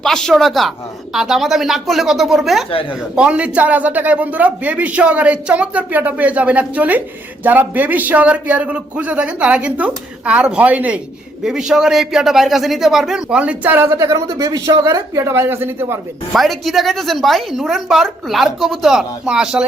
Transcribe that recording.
500 টাকা। আর দামাদামি না করলে কত পড়বে? 4000। অনলি 4000 টাকায় বন্ধুরা বেবি সহকারে এই চমৎকার পেয়ারটা পেয়ে যাবেন। অ্যাকচুয়ালি যারা বেবি সহকারে পেয়ারগুলো খুঁজে থাকেন তারা কিন্তু আর ভয় নেই, বেবি সহকারে এই পেয়ারটা বাইরের কাছে নিতে পারবেন। অনলি 4000 টাকার মধ্যে বেবি সহকারে পেয়ারটা বাইরের কাছে নিতে পারবেন। বাইরে কি দেখাইতেছেন ভাই? নুরেনবার্গ লার্ক কবুতর, মাশাআল্লাহ।